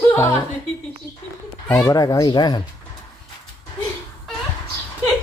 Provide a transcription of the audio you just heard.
ไปบ่ได้ก็เอาอีกได้หั่น.